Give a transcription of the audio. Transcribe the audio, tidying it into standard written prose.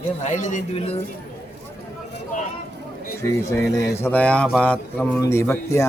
ఏం రాయలేదేంటి వీళ్ళు? శ్రీశైలేశదయాపాత్రం దిభక్తి.